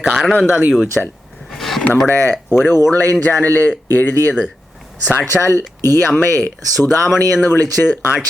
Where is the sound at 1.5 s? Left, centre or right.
Centre.